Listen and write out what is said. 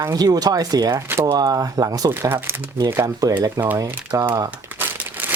หิ้วถ้อยเสียตัวหลังสุดนะครับ มีอาการเปื่อยเล็กน้อยก็